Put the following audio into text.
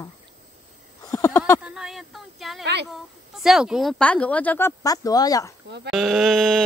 Sao cũng bán cái cho có bắt đồ vậy.